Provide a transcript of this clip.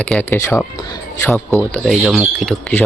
একে একে সব সব কবুতর, এই যে মুখি টুকি।